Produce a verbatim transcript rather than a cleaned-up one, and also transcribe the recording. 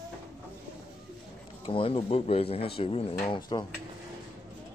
Come on, ain't no book bags in here. Shit, we in the wrong store.